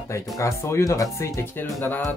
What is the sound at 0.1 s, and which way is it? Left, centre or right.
Speech, left.